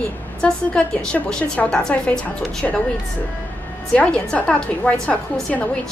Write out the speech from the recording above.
这四个点是不是敲打在非常准确的位置？只要沿着大腿外侧裤线的位置。